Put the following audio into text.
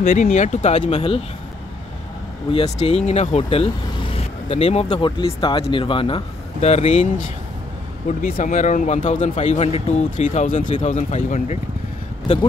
Very near to Taj Mahal. We are staying in a hotel. The name of the hotel is Taj Nirvana. The range would be somewhere around 1500 to 3000, 3500. The good